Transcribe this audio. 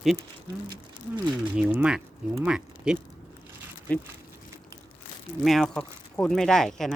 กิน หิวมาก หิวมาก กิน กิน แมวเขาพูดไม่ได้แค่นั้น